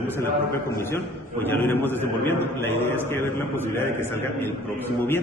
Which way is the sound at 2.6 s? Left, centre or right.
Centre.